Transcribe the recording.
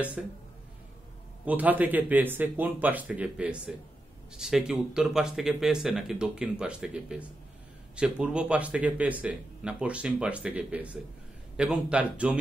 কোথা থেকে পেয়েছে, কোন পাশ থেকে পেয়েছে, সে কি উত্তর পাশ থেকে পেয়েছে নাকি দক্ষিণ পাশ থেকে পেয়েছে, সে পূর্ব পাশ থেকে পেয়েছে না পশ্চিম পাশ থেকে পেয়েছে, এবং তার জমি।